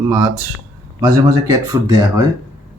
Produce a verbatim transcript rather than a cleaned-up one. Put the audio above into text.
মাছ, মাঝে মাঝে cat food দেওয়া হয়।